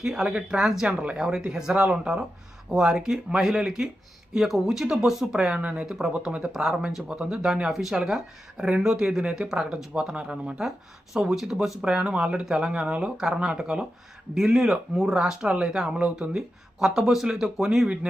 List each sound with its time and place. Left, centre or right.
0.0 s speech: centre
5.5 s speech: right
5.8 s speech: centre
7.1 s speech: centre